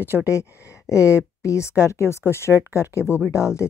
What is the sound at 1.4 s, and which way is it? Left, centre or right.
Speech, left.